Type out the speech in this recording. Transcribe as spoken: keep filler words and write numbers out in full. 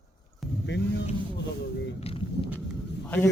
백 년 보다가 아니.